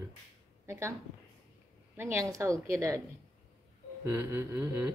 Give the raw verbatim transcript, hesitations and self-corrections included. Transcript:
Này con. Nó ngang sau kia đời. Ừ, ừ, ừ, ừ.